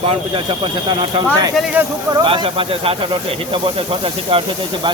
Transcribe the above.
52, 50, 56, 57, 58, 60, 62, 65, 66, 70, 72, 76, 70, 78, 78.